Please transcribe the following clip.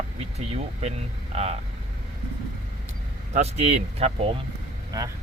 วิทยุเป็น touch screen ครับผมนะ